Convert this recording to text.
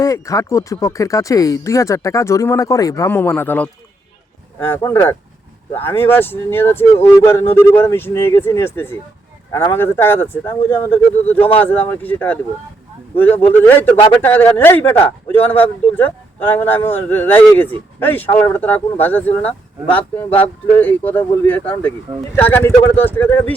ঘাট কর্তৃপক্ষের কাছে 2000 টাকা জরিমানা করে ভ্রাম্যমাণ আদালত। হ্যাঁ, কন্ট্রাক্ট তো আমি বাস নিয়ে যাচ্ছি, ওইবার নদীর এবারে মেশিন নিয়ে গেছি, নিয়ে আসতেছি, আর আমার কাছে টাকা যাচ্ছে। তা আমি বলছি আমাদেরকে তো জমা আছে, আমার কিসের টাকা দেবো? বলতে যে এই তোর বাপের টাকা দেখা, এই বেটা, ওই যখন বাপ তুলছে তখন আমি রেগে গেছি, এই শালার বেটা, তোর আর কোনো ভাষা ছিল না, বাপ বাপ তুলে এই কথা বলবি, এর কারণটা কি? টাকা নিতে পারে 10 টাকা থেকে।